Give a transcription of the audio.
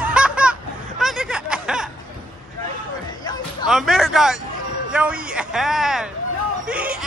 That nigga. Amir got, yo, he ass. He